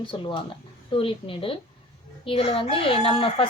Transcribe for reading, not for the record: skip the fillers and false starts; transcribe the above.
சொல்லுவாங்க, tulip needle. இதில் வந்து நம்ம ஃபஸ்ட்.